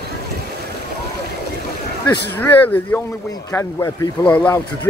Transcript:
This is really the only weekend where people are allowed to drink.